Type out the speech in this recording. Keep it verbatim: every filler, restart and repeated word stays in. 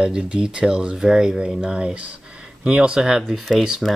The details very, very nice. And you also have the face mount.